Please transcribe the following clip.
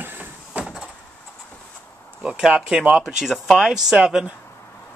Little cap came off, but she's a 5'7".